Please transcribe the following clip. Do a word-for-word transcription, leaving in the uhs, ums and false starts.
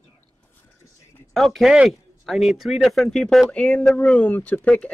Okay, I need three different people in the room to pick.